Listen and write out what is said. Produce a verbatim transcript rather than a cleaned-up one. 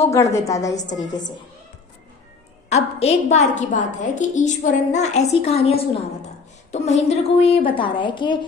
वो गढ़ देता था इस तरीके से। अब एक बार की बात है कि ईश्वरन ना ऐसी कहानियां सुना रहा था, तो महेंद्र को ये बता रहा है कि।